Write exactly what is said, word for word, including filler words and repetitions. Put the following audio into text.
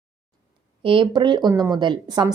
April ഒന്ന് മുതൽ.